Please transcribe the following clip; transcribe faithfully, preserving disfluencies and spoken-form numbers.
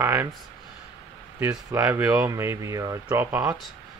Times this flywheel may be uh, drop out.